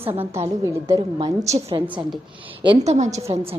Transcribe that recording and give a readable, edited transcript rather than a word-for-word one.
సమంతాలు వీళ్ళిద్దరూ మంచి ఫ్రెండ్స్ అండి. ఎంత మంచి ఫ్రెండ్స్.